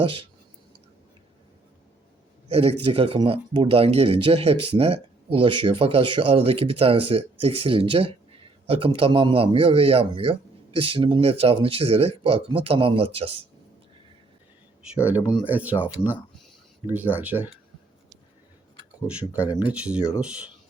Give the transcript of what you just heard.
Elektrik akımı buradan gelince hepsine ulaşıyor. Fakat şu aradaki bir tanesi eksilince akım tamamlanmıyor ve yanmıyor. Biz şimdi bunun etrafını çizerek bu akımı tamamlatacağız. Şöyle bunun etrafını güzelce kurşun kalemle çiziyoruz.